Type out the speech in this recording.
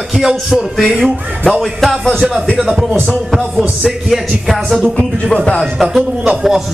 Aqui é o sorteio da oitava geladeira da promoção para você que é de casa do Clube de Vantagem. Tá todo mundo a postos.